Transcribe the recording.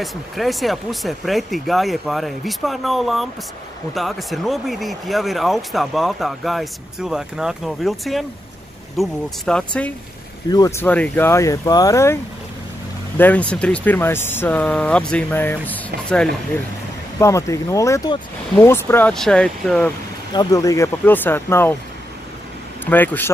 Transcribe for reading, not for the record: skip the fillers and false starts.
Kreisajā pusē pretī gājēju pārējai vispār nav lampas, un tā, kas ir nobīdīta, jau ir augstā baltā gaisma. Cilvēki nāk no vilciena, dubult stacija, ļoti svarīgi gājēju pārējai. 931. Apzīmējums uz ceļa ir pamatīgi nolietots. Mūsuprāt, šeit atbildīgie pa pilsētu nav veikuši.